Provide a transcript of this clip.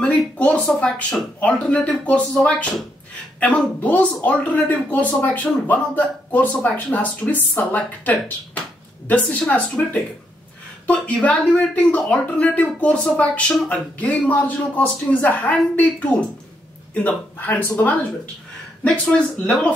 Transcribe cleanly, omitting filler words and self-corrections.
Many course of action, alternative courses of action. Among those alternative course of action, one of the course of action has to be selected. Decision has to be taken. So evaluating the alternative course of action, again marginal costing is a handy tool in the hands of the management. Next one is level of